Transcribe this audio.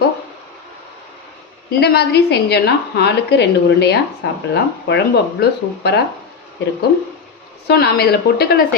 இந்த மாதிரி செஞ்சோன்னா ஆளுக்கு 2 உருண்டையாக சாப்பிட்லாம். குழம்பு அவ்வளோ சூப்பராக இருக்கும். ஸோ நாம் இதில் பொட்டுக்கடலை.